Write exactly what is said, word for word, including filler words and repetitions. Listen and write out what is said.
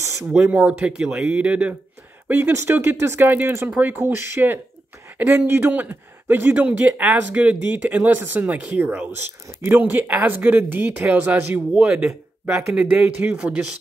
Way more articulated. But you can still get this guy doing some pretty cool shit. And then you don't, like, you don't get as good a detail, unless it's in, like, Heroes. You don't get as good a details as you would back in the day, too, for just